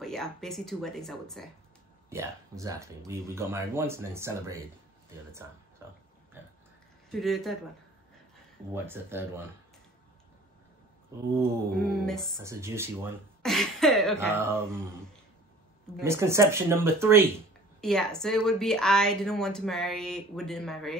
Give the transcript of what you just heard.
But yeah, basically two weddings, I would say. Yeah, exactly. We got married once and then celebrated the other time. So, yeah. Should we do the third one? What's the third one? Ooh, that's a juicy one. Okay. Misconception number 3. Yeah, so it would be I didn't want to marry within my race.